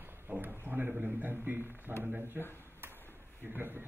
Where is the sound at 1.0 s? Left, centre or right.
Right.